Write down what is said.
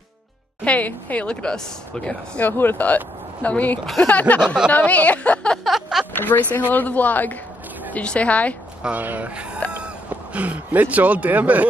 Hey, hey, look at us. Look at us. Yo, who would have thought? Not me. Not me. Everybody say hello to the vlog. Did you say hi? Mitchell, damn it.